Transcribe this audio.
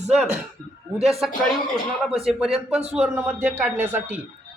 जर उद्या सकाळी उपोषणाला बसेपर्यंत पण सुवर्णमध्य काढण्यासाठी.